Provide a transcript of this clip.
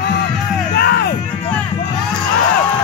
Go!